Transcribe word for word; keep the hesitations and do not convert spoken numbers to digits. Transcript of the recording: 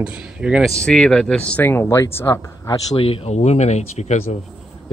You're gonna see that this thing lights up, actually illuminates because of